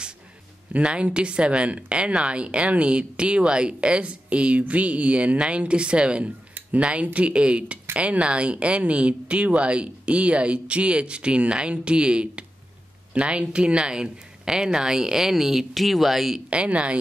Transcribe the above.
97 NINETYSEVEN 97. 98 NINETYEIGHT 98. 99 NINETYNI.